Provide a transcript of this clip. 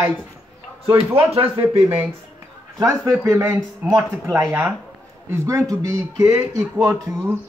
Right. So if you want transfer payments, transfer payments multiplier is going to be K equal to